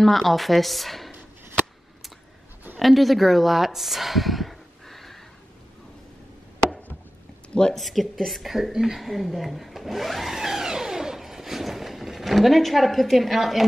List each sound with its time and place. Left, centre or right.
0.0 s a woman's voice: centre
2.8 s speech: centre
7.7 s a woman's voice: centre
8.7 s speech: centre
9.0 s speech: centre